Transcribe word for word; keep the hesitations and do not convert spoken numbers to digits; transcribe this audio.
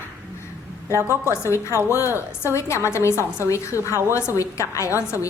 แล้วก็กดสวิตช์ power สวิตช์เนี่ยมันจะมี สอง สวิตช์คือ power switch กับ ion switch.